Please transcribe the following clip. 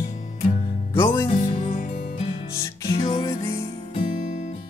Going through security.